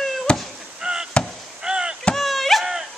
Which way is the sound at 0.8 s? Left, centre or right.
Centre.